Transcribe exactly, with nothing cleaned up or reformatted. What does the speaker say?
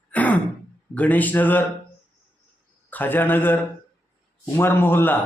Ganeshnagar, Khajanagar, Umar Mohalla.